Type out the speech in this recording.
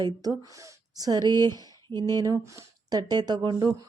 ಇತ್ತು. ಸರಿ, ಇನ್ನೇನು ತಟ್ಟೆ ತಗೊಂಡು.